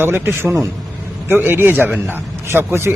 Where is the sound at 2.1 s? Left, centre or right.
Right.